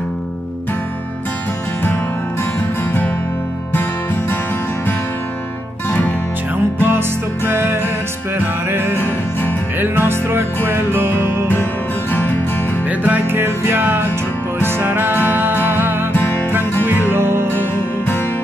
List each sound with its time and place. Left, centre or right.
3.7 s music: left
5.9 s music: left
6.8 s music: right
9.0 s music: left
9.8 s music: right
13.0 s music: right
13.4 s music: right
17.1 s music: right
17.5 s music: left